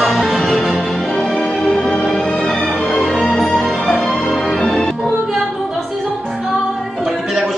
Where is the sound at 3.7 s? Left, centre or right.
Left.